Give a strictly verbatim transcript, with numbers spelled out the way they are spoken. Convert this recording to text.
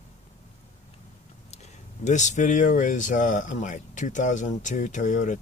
This video is uh, on my two thousand two Toyota.